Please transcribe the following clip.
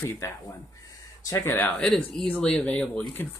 Read that one. Check it out. It is easily available. You can